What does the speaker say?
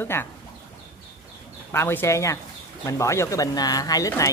Nè, 30C nha. Mình bỏ vô cái bình 2 lít này.